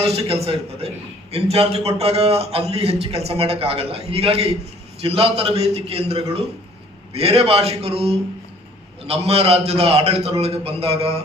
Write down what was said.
ಕೆಲಸ ಇರ್ತದೆ. ಇನ್ಚಾರ್ಜ್ ಕೊಟ್ಟಾಗ ಅಲ್ಲಿ ಹೆಚ್ಚು ಕೆಲಸ ಮಾಡೋಕ್ಕಾಗಲ್ಲ. ಹೀಗಾಗಿ ಜಿಲ್ಲಾ ತರಬೇತಿ ಕೇಂದ್ರಗಳು ಬೇರೆ ಭಾಷಿಕರು ನಮ್ಮ ರಾಜ್ಯದ ಆಡಳಿತದೊಳಗೆ ಬಂದಾಗ.